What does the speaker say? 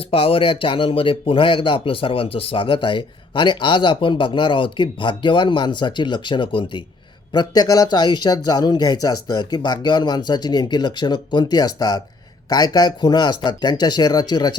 Power या चॅनलमध्ये पुन्हा एकदा आपलं सर्वांचं स्वागत आहे आणि आज आपण बघणार आहोत की भाग्यवान माणसाची लक्षणं कोणती. प्रत्येकालाच आयुष्यात जाणून घ्यायचं असतं की भाग्यवान माणसाची नेमकी लक्षणं कोणती असतात, काय काय खुणा असतात, त्यांच्या शरीराची रचना.